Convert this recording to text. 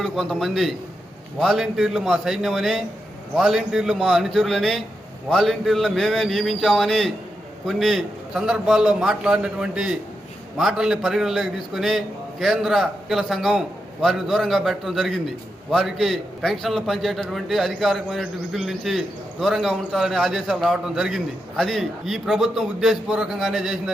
కొంతమంది వాలంటీర్లు మా సైన్యమని, వాలంటీర్లు మా అనుచరులని, వాలంటీర్లను మేమే నియమించామని కొన్ని సందర్భాల్లో మాట్లాడినటువంటి మాటల్ని పరిగణలోకి తీసుకుని కేంద్ర ఎన్నికల సంఘం వారిని దూరంగా పెట్టడం జరిగింది. వారికి పెన్షన్లు పంచేటటువంటి అధికారికమైనటువంటి విధుల నుంచి దూరంగా ఉంచాలనే ఆదేశాలు రావడం జరిగింది. అది ఈ ప్రభుత్వం ఉద్దేశపూర్వకంగానే చేసింది.